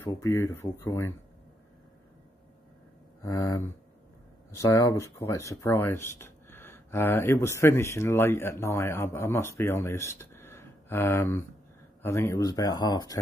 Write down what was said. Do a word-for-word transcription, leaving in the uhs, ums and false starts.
Beautiful coin. Um, so I was quite surprised. Uh, it was finishing late at night, I, I must be honest. Um, I think it was about half ten.